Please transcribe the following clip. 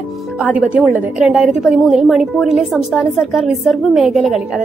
ആധിപത്യമുള്ളത്. 2013 മണിപ്പൂരിലെ സംസ്ഥാന സർക്കാർ റിസർവ് മേഖലകളിൽ,